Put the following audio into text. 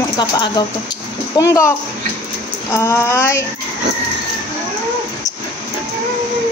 Ipapaagaw to. Punggok! Ay!